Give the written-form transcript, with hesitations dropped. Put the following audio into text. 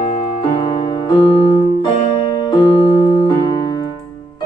(no speech)